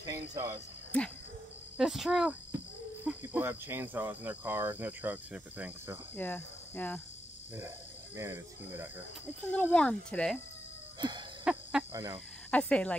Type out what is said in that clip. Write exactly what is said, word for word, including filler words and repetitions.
Chainsaws. That's true. People have chainsaws in their cars and their trucks and everything. So Yeah, yeah. yeah. Man, it's humid out here. It's a little warm today. I know. I say like.